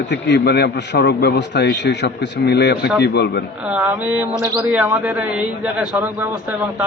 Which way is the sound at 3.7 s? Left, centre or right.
Centre.